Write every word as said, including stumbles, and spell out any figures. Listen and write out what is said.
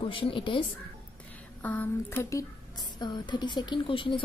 Question it is. Um, thirty, uh, thirty-second question is.